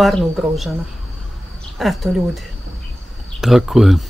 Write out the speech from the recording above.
Stvarno ugrožena. Eto, ljudi. Tako je.